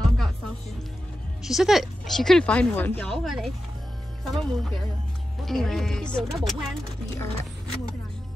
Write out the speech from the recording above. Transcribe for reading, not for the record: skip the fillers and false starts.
Mom got sausage. She said that she couldn't find one. Chỗ coi đi. Sao nó mua kiểu vậy? Anyways, Đường đó bụng ăn. We are Mua cái này.